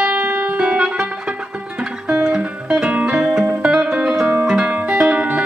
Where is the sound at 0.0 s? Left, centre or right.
Right.